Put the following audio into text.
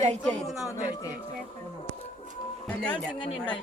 ആഴ്ച. മൂന്നാമത്തെ ആഴ്ച. ഇങ്ങനെ ഉണ്ടായി.